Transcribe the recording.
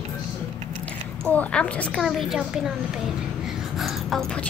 Well, I'm just gonna be jumping on the bed. I'll put